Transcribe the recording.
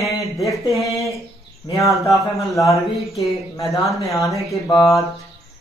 देखते हैं मियां अल्ताफ़ अहमद लारवी के मैदान में आने के बाद।